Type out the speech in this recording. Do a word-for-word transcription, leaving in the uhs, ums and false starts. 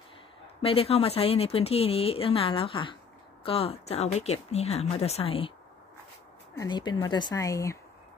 ไม่ได้เข้ามาใช้ในพื้นที่นี้ตั้งนานแล้วค่ะ ก็จะเอาไว้เก็บนี่ค่ะ มอเตอร์ไซค์ อันนี้เป็นมอเตอร์ไซค์